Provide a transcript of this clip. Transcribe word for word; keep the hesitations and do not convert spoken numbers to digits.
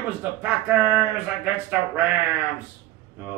Was the Packers against the Rams. Oh,